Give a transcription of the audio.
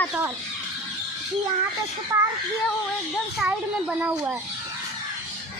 और कि यहाँ पे पार्क भी है, वो एकदम साइड में बना हुआ है।